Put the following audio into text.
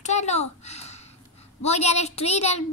Suelo. Voy a destruir el